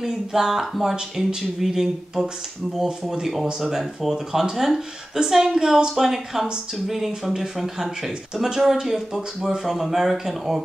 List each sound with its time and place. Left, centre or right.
0.0 s speech: centre
3.4 s speech: centre